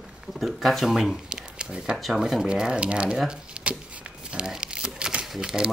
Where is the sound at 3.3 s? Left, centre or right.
Centre.